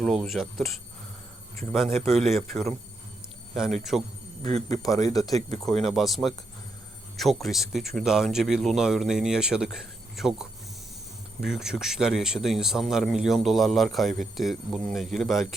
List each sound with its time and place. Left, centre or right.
0.0 s speech: centre
2.1 s speech: centre
4.7 s speech: centre
5.6 s speech: centre
7.4 s speech: centre
11.4 s speech: centre